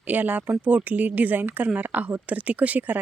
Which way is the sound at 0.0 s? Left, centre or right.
Right.